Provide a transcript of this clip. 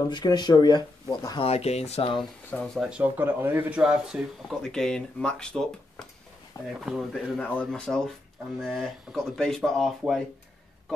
I'm just going to show you what the high gain sound sounds like. So I've got it on overdrive 2, I've got the gain maxed up because I'm a bit of a metalhead myself, and I've got the bass about halfway, got